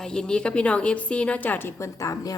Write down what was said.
ยินดีกับพี่น้อง FC เนาะจ้าที่เพิ่นตามแนว